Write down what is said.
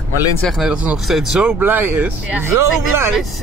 Maar Lin zegt net dat ze nog steeds zo blij is. Ja, zo blij. Ik ben